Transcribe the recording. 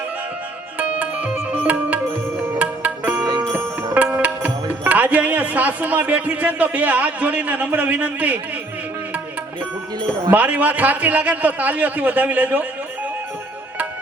આજે અહીંયા સાસુમાં બેઠી છે ને તો બે હાથ જોડીને નમ્ર વિનંતી, મારી વાત સાચી લાગે ને તો તાલીઓથી વધાવી લેજો.